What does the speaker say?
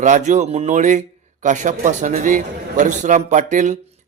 Raju Munnoli, Kashappa Sanadi, Parashuram Patil.